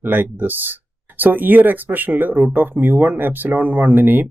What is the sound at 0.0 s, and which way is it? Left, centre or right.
Speech, right.